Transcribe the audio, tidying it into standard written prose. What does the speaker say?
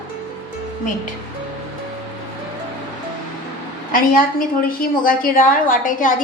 मीठ. आणि यात मी थोडीशी मुगाची डाळ वाटायच्या आधी.